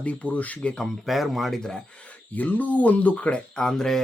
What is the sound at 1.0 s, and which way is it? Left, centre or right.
Speech, centre.